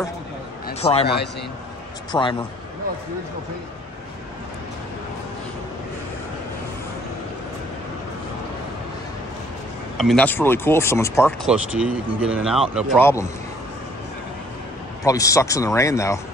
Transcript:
That's Primer. Surprising. It's primer. No, it's the original paint. I mean, that's really cool. If someone's parked close to you, you can get in and out, no problem. Probably sucks in the rain, though.